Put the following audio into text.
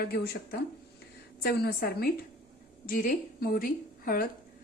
घेऊ शकता. चवीनुसार मीठ, जिरे, मोहरी, हळद.